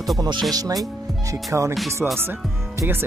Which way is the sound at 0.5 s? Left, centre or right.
Right.